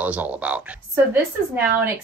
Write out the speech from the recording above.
is all about. So this is now an